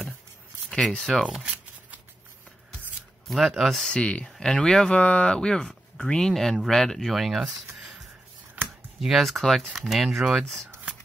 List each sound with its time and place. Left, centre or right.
0.7 s speech: centre
1.4 s shuffling cards: right
3.3 s speech: centre
3.8 s speech: centre
8.6 s a sound: right
9.0 s speech: centre